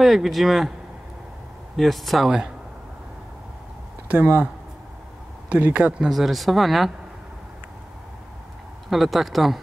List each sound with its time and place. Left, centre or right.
0.0 s speech: centre
1.8 s speech: centre
4.1 s speech: right
5.5 s speech: right
6.0 s speech: centre
8.8 s speech: centre